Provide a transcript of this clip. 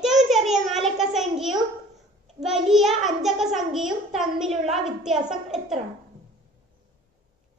ഏറ്റവും ചെറിയ നാലക്ക സംഖ്യയും വലിയ അഞ്ചക്ക സംഖ്യയും തമ്മിലുള്ള വ്യത്യാസം എത്ര?